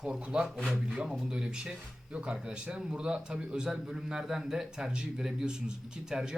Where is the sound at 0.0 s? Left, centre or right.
Centre.